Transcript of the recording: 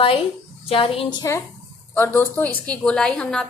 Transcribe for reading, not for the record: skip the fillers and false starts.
4 inch है। और दोस्तों इसकी गोलाई हम नाप।